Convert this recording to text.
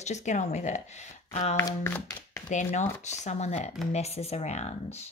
Just get on with it. They're not someone that messes around.